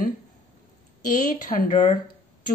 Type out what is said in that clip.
800.